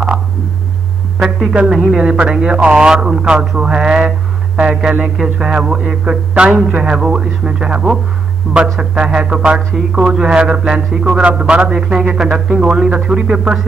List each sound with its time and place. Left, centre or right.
1.5 s speech: centre